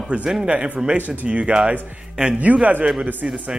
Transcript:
Presenting that information to you guys, and you guys are able to see the same.